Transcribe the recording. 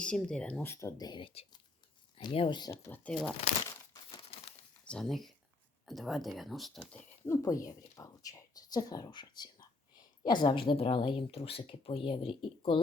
8,99. А я ось заплатила за них 2,99. Ну, по єврі виходить. Це хороша ціна. Я завжди брала їм трусики по єврі. І коли